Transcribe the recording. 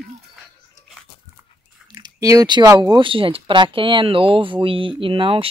E o tio Augusto, gente, para quem é novo e não